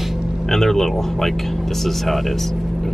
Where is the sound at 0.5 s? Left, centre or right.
Centre.